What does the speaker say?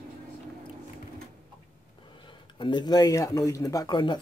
And there's very that noise in the background, that's